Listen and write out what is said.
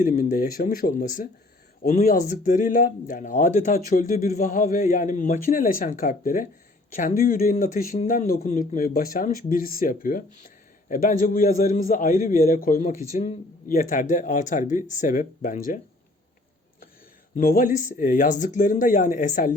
Diliminde yaşamış olması onu yazdıklarıyla yani adeta çölde bir vaha ve yani makineleşen kalplere kendi yüreğinin ateşinden dokundurtmayı başarmış birisi yapıyor. Bence bu yazarımızı ayrı bir yere koymak için yeter de artar bir sebep bence. Novalis yazdıklarında yani eserlerinde